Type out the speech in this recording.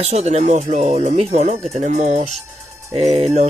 Tenemos lo mismo, ¿no? Que tenemos los